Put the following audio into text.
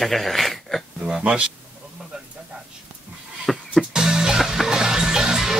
Dva. Marš. Rozmrdaný kakáč.